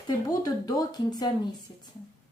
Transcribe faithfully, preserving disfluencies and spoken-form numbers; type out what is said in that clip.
Буду до кінця місяця.